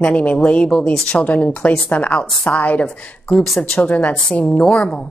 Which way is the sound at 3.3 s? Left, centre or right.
Centre.